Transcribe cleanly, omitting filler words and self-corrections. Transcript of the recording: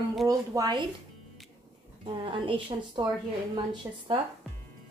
Worldwide, an Asian store here in Manchester.